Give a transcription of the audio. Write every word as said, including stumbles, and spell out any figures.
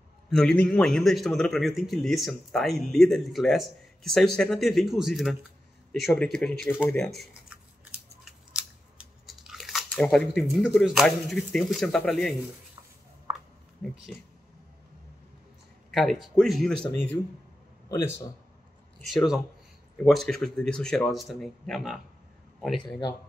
Não li nenhum ainda, estão mandando pra mim, eu tenho que ler, sentar e ler Deadly Class, que saiu série na T V, inclusive, né? Deixa eu abrir aqui pra gente ver por dentro. É um quadrinho que eu tenho muita curiosidade, não tive tempo de sentar pra ler ainda. Aqui. Cara, que cores lindas também, viu? Olha só. Cheirosão. Eu gosto que as coisas da T V são cheirosas também. Me amarro. Olha que legal.